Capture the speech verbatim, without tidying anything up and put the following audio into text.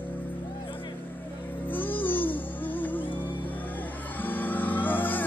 Ooh.